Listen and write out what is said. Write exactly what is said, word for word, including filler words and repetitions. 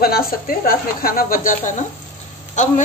बना सकते हैं, रात में खाना बच जाता ना। अब मैं।